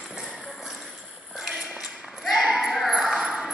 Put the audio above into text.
Good girl.